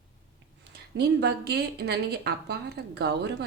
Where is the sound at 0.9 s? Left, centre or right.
Right.